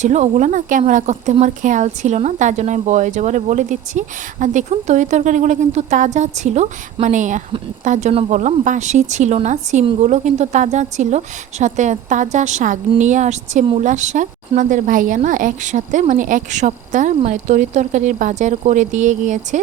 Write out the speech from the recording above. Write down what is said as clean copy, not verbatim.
ওগুলো না ক্যামেরা করতে আমার খেয়াল ছিল না, তার জন্য আমি বয়ে জবারে বলে দিচ্ছি। আর দেখুন তরি তরকারিগুলো কিন্তু তাজা ছিল, মানে তার জন্য বললাম বাসি ছিল না। সিমগুলো কিন্তু তাজা ছিল, সাথে তাজা শাক নিয়ে আসছে, মূলার শাক। আপনাদের ভাইয়া না একসাথে মানে এক সপ্তাহ মানে তরি তরকারির বাজার করে দিয়ে গিয়েছে।